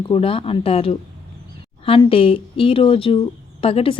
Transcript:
కూడా అంటారు. అంటే ఈరోజు పగటి.